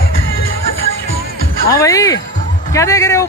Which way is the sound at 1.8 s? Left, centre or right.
Centre.